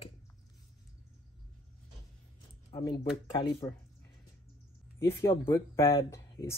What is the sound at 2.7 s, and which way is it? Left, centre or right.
Speech, left.